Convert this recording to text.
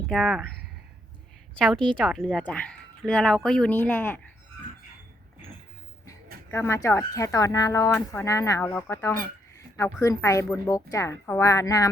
ก็ เช่าที่จอดเรือจ้ะ เรือเราก็อยู่นี่แหละ ก็มาจอดแค่ตอนหน้าร้อน พอหน้าหนาวเราก็ต้องเอาขึ้นไปบนบกจ้ะ เพราะว่าน้ำ